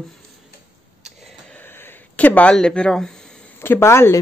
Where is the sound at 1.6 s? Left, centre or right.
Left.